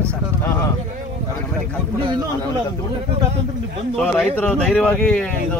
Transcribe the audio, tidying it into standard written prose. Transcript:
So ರೈತರು ಧೈರ್ಯವಾಗಿ ಇದು.